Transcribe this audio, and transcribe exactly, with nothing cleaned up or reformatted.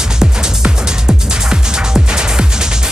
(no speech)